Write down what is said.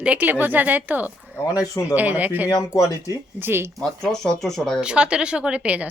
দেখলে বোঝা যায় তো। অনেক সুন্দর, মানে প্রিমিয়াম কোয়ালিটি। জি, মাত্র 1700 টাকা করে। 1700 করে পেয়ে যাচ্ছে।